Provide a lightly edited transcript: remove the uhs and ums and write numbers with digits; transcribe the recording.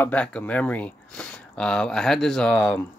Back a memory. I had this.